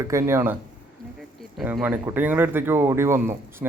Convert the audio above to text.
തന്നെയാണ്. മണിക്കുട്ടി ഞങ്ങളുടെ അടുത്തേക്ക് ഓടി വന്നു.